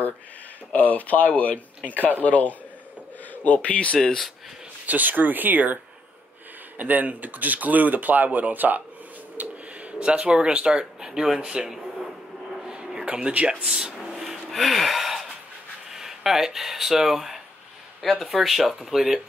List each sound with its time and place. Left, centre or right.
0.7 s speech: left
4.8 s speech: right
6.8 s speech: right; by 12.1 s centre
12.5 s a sound: centre
13.7 s a sound: centre
14.5 s gasp: centre
15.9 s speech: centre